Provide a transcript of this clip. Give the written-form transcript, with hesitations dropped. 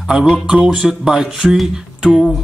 I will close it by 3, 2,